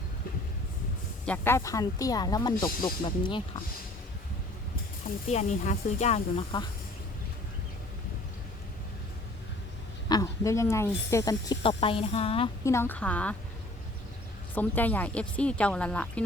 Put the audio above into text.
อยากได้พันธุ์เตี้ยแล้วมันดกๆแบบนี้ค่ะ พันธุ์เตี้ยนี่หาซื้อยากอยู่นะคะ อ้าวเดี๋ยวยังไงเจอกันคลิปต่อไปนะคะ พี่น้องขา สมใจอยาก FC เจ้าละละพี่